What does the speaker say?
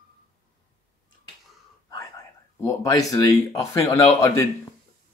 What basically, I think I know I did.